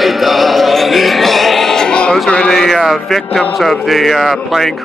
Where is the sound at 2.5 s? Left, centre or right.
Centre.